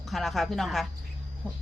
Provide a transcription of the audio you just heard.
ค่ะล่ะค่ะพี่น้องค่ะ